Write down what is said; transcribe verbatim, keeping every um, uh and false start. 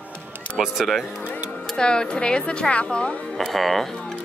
What's today? So today is the travel. Uh-huh.